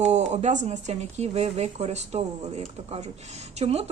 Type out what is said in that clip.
Обязанностям, які ви використовували, як то кажуть. Чому?